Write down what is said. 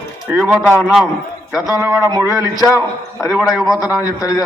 ఇవ్వబోతా ఉన్నాం. గతంలో కూడా 3000 ఇచ్చాం, అది కూడా ఇవ్వబోతున్నాం అని చెప్పి తెలియజేస్తాం.